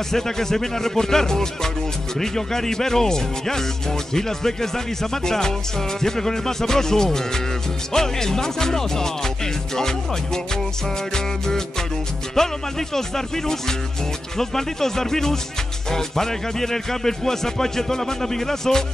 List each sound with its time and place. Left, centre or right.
0.1 s speech: centre